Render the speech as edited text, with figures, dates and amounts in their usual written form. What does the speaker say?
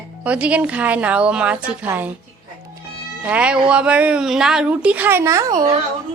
ও chicken খায় না, ও মাছই খায়। হ্যাঁ, ও আবার না রুটি খায় না ও।